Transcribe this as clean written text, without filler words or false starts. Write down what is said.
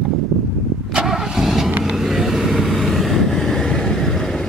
Yeah.